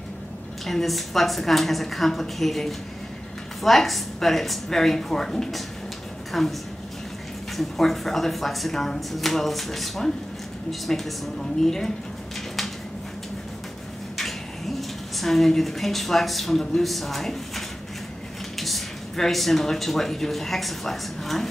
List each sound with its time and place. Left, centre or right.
0.7 s speech: centre
7.5 s a woman's voice: centre
14.1 s speech: centre